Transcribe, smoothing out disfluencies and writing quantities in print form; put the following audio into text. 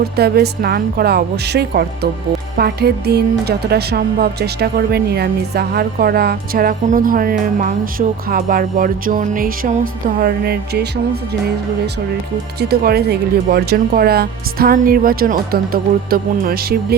করতে হবে, স্নান করা অবশ্যই কর্তব্য। পাঠের দিন যতটা সম্ভব চেষ্টা করবেন নিরামিষ আহার করা, ছাড়া কোনো ধরনের মাংস খাবার বর্জন, এই সমস্ত ধরনের যে সমস্ত জিনিসগুলো শরীরকে উত্তেজিত করে সেগুলি বর্জন করা। স্থান নির্বাচন অত্যন্ত গুরুত্বপূর্ণ। শিবলিঙ্গ।